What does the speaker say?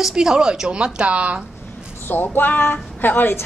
USB 頭攞嚟做乜㗎？傻瓜，係愛嚟。